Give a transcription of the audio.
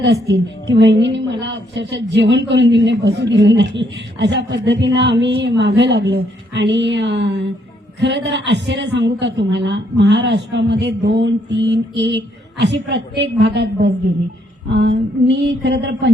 असतील की वहिनीने मला अक्षरशः जेवण करून दिले, बसू दिलं नाही, अशा पद्धतीनं आम्ही मागं लागलो. आणि खरं तर आश्चर्य सांगू का तुम्हाला, महाराष्ट्रामध्ये 2, 3, 1 अशी प्रत्येक भागात बस गेली. मी खरं तर.